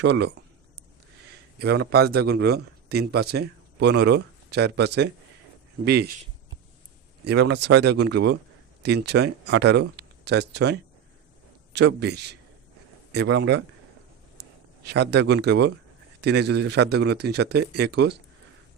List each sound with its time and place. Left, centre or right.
0.0 s speech: right
1.5 s a man's voice: right
7.3 s speech: right
14.8 s speech: right